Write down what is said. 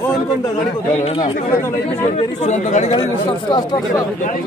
গাড়ি।